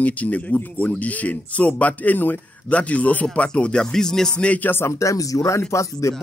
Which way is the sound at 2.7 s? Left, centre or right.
Left.